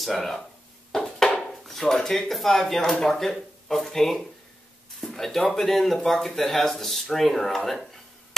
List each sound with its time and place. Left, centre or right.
0.0 s speech: centre
0.9 s a sound: centre
2.8 s speech: centre